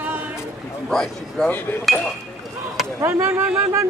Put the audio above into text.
Right, she drove the day before. Run, run, run, run, run.